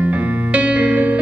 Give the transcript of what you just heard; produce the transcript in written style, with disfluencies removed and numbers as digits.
(no speech)